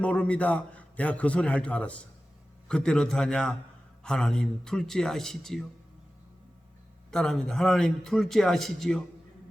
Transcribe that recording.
모릅니다. 내가 그 소리 할 줄 알았어. 그때는 어떡하냐? 하나님 둘째 아시지요. 따라합니다. 하나님 둘째 아시지요.